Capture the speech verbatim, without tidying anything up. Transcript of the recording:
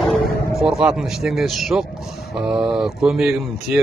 Қорқатын ештеңесі жоқ. Көмегім тиер.